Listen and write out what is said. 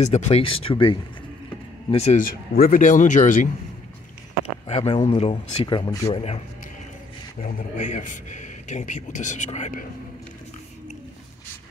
Is the place to be. And this is Riverdale, New Jersey. I have my own little secret I'm going to do right now. My own little way of getting people to subscribe.